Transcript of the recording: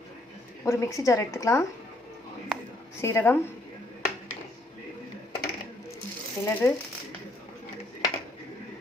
ஒரு mixie jar எடுத்துக்கலாம். சீரகம், மிளகு,